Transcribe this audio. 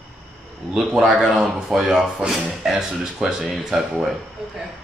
Look what I got on before y'all fucking answer this question any type of way. Okay.